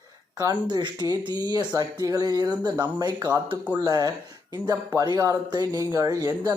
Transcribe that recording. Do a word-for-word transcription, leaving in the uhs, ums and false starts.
கண் திருஷ்டி, தீய சக்திகளில் இருந்து நம்மை காத்துக்கொள்ள இந்த பரிகாரத்தை நீங்கள் எந்த